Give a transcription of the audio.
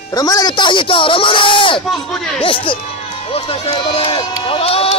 Romane, dotáhni to, Romane! Běžte!